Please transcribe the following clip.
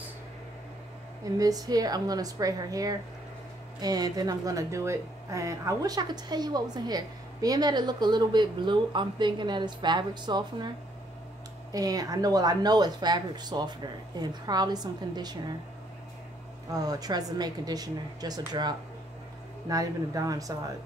And this here, I'm going to spray her hair, and then I'm going to do it. And I wish I could tell you what was in here. Being that it looked a little bit blue, I'm thinking that it's fabric softener. And I know it's fabric softener and probably some conditioner. Tresemme conditioner, just a drop. Not even a dime size.